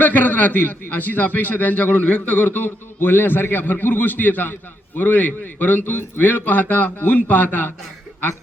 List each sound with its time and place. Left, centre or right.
0.0 s a man's voice: left